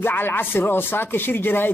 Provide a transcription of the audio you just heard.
Gacal Casir oo saaka shir jaraa'id.